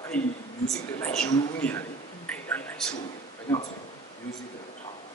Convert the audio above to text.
အဲ့ music တွေလိုက်ယူနေရတယ်အဲ့တိုင်းလိုက်ဆိုနေ။ဘာကြောင့်ဆို music က power။